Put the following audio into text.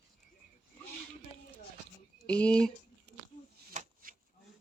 І.